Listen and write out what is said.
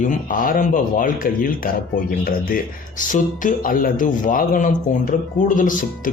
ஆரம்ப வாழ்க்கையில் தரப்போகின்றது. சொத்து அல்லது வாகனம் போன்ற கூடுதல் சொத்து.